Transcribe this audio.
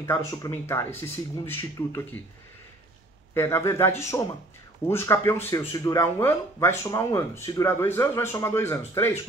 Ou suplementar, esse segundo instituto aqui? Na verdade, soma. O usucapião seu, se durar um ano, vai somar um ano. Se durar 2 anos, vai somar 2 anos. 3,